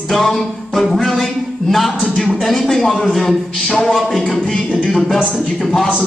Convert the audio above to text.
Dumb, but really not to do anything other than show up and compete and do the best that you can possibly.